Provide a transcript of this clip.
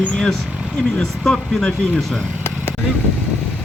Финиш и мини-стоп на финише.